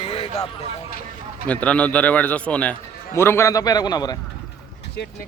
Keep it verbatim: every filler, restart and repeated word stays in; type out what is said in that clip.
मित्रांनो, दरेवाडीचा सोन आहे. मुरुमकरांचा पेरा कोणावर आहे? शेटने.